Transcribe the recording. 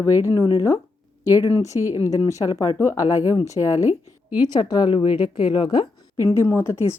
వేడి నూనెలో 7 నుంచి 8 నిమిషాల పాటు అలాగే ఉంచేయాలి. ఈ చట్రాలు వేడెక్కేలోగా పిండి మూత తీసి.